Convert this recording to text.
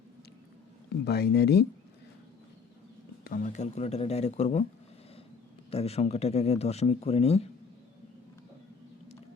Binary. তো আমরা ক্যালকুলেটারে ডাইরেক্ট করব, তাকে সংখ্যাটাকে আগে দশমিক করে নিই।